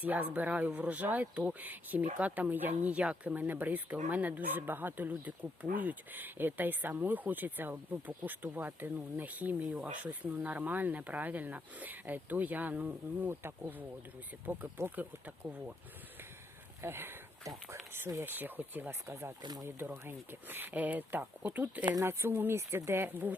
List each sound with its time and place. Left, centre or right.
0.0 s speech: right
9.6 s speech: centre
10.0 s speech: centre
15.4 s speech: centre
16.8 s speech: right
17.4 s speech: right
17.9 s speech: right
19.4 s speech: right
19.6 s speech: right
22.0 s speech: right